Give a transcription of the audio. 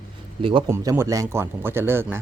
หรือว่าผมจะหมดแรงก่อนผมก็จะเลิกนะ